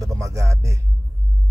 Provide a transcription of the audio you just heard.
Beba magade.